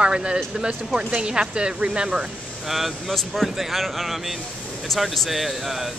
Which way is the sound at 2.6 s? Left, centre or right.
Centre.